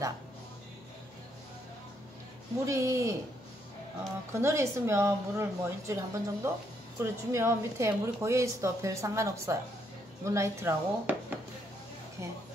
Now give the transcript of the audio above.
물이 그늘에 있으면 물을 뭐 일주일에 한 번 정도 그래 주면 밑에 물이 고여 있어도 별 상관없어요. 문라이트라고 이렇게.